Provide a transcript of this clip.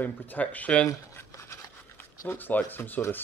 Protection. Looks like some sort of